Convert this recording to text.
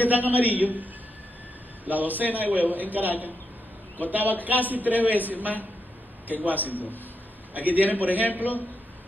Está en amarillo, la docena de huevos en Caracas costaba casi 3 veces más que en Washington. Aquí tienen, por ejemplo,